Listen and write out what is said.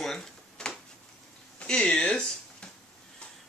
One is